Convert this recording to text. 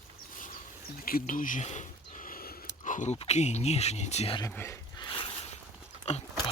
Такі дуже хрупкі і ніжні ці гриби. Опа.